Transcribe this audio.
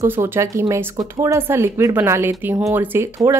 सोचा कि मैं इसको थोड़ा सा लिक्विड बना लेती हूँ और इसे थोड़ा